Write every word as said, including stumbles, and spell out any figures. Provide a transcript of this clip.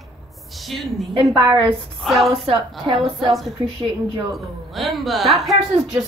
Shuni. Embarrassed. Sell a self, tell a self-depreciating joke. Kalimba. That person's just